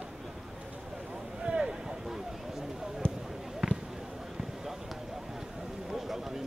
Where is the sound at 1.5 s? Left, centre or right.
Centre.